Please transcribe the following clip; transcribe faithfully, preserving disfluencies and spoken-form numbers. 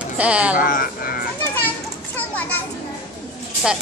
对了。